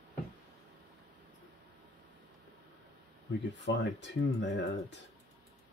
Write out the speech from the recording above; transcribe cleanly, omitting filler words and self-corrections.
We could fine tune that.